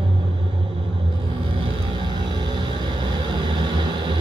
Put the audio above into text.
(no speech)